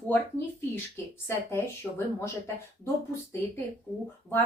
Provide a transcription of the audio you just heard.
Комфортні фішки, все те, що ви можете допустити у